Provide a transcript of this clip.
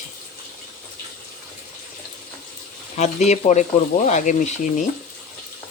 হাত দিয়ে পরে করব, আগে মিশিয়ে নিই।